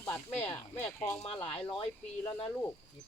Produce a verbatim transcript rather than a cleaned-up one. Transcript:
บัตรแม่แม่ครองมาหลายร้อยปีแล้วนะลูก